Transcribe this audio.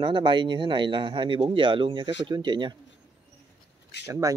Nó bay như thế này là 24 giờ luôn nha các cô chú anh chị nha. Cánh bay.